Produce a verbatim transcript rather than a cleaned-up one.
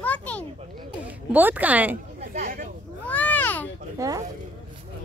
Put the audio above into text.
बोत कहाँ है? है?